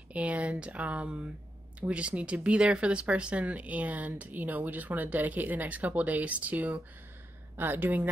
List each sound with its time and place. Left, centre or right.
0.1 s speech: right